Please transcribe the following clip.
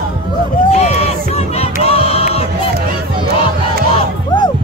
Es un honor.